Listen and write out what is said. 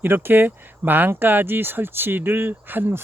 이렇게 망까지 설치를 한